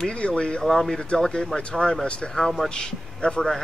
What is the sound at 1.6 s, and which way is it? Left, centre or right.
Speech, left.